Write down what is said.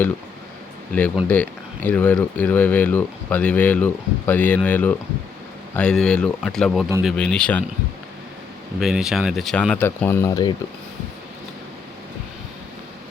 లేకుంటే 20,000, 10,000, 15,000, 5,000 అట్లా పోతుంది బెనిషాన్. బెనిషాన్ అయితే చాలా తక్కువ అన్న రేటు.